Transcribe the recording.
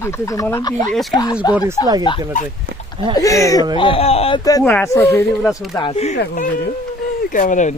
त्यो चाहिँ मलाई पनि एक्सक्युज गरेको जस्तो लाग्यो त्यसलाई चाहिँ। ऊ हाँस्छ फेरि, उसलाई सोद्धा हाँसिरहेको फेरि। क्यामेरा।